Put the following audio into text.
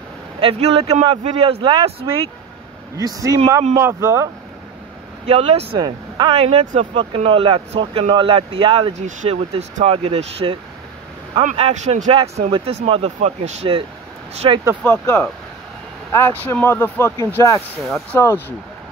If you look at my videos last week, you see my mother. Yo, listen, I ain't into fucking all that talking, all that theology shit with this targeted shit. I'm Action Jackson with this motherfucking shit. Straight the fuck up. Action motherfucking Jackson, I told you.